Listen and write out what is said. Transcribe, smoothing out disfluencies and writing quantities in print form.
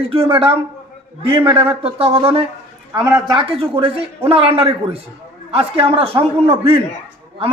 SDO madam, DM ম্যাডামের তত্ত্বাবধানে আমরা যা কিছু করেছি ওনার আন্ডারে করেছি। আজকে আমরা সম্পূর্ণ বিল।